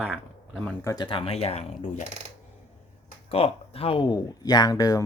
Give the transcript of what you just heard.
าง แล้วมันก็จะทำให้ยางดูใหญ่ ก็เท่ายางเดิม